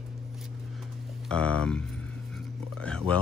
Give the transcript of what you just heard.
Well,